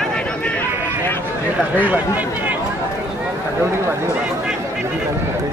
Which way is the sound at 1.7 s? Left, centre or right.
Right.